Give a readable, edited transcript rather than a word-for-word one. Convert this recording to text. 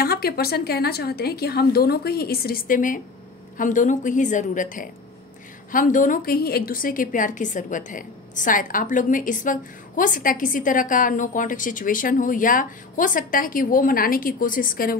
यहाँ आपके पर्सन कहना चाहते हैं कि हम दोनों को ही इस रिश्ते में, हम दोनों को ही ज़रूरत है, हम दोनों के ही एक दूसरे के प्यार की ज़रूरत है। शायद आप लोग में इस वक्त हो सकता है किसी तरह का no contact situation हो, या हो सकता है कि वो मनाने की कोशिश करें।